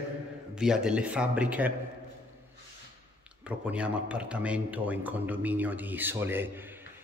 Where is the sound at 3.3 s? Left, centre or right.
Centre.